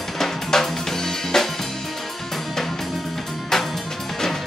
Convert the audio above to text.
(no speech)